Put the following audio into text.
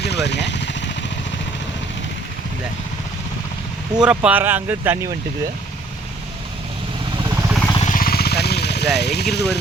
பாருங்க, இந்த பூரா பாறை, அங்கே தண்ணி வந்துட்டுக்குது. தண்ணி இதை எங்கிருந்து வருது?